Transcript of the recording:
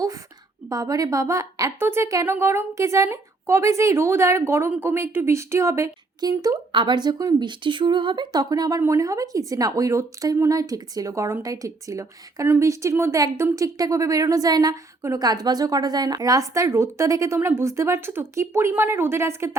উফ বাবারে বাবা, এত যে কেন গরম কে জানে, কবে যে এই রোদ আর গরম কমে একটু বৃষ্টি হবে। কিন্তু আবার যখন বৃষ্টি শুরু হবে তখন আবার মনে হবে কি যে না, ওই রোদটাই মনে হয় ঠিক ছিল, গরমটাই ঠিক ছিল। কারণ বৃষ্টির মধ্যে একদম ঠিকঠাকভাবে বেরোনো যায় না, কোনো কাজবাজও করা যায় না। রাস্তার রোদটা দেখে তোমরা বুঝতে পারছো তো কী পরিমাণে রোদের আজকে।